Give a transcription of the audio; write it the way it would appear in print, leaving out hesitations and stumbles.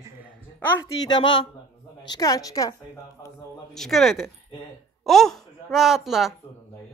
Ah Didem ah. Çıkar çıkar. Çıkar hadi. Oh rahatla.